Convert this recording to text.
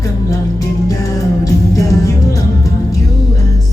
กำลัง ดิ่งดาวดิ่งดาวอยู่ลำพัง You.